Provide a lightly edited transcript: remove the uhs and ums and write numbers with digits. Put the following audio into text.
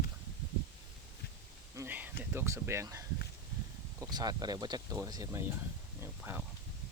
นี่ได้ตกสะแบง กกสากก็ได้บ่จักโตเสียมาอยู่นี่พร้าว